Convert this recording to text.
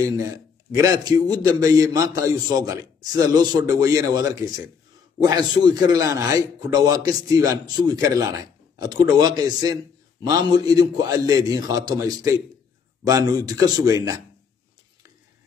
Garaadkii ugu dambeeyey maanta ayuu soo galay. Sida loo soo dhaweeyena waad arkayseen. Waxaan sugi kari laanahay ku dhawaaqistii baan sugi kari laanahay. Aad ku dhawaaqayseen maamul idinku aad leedihiin, Khaatumo State baanu idinka sugaynaa.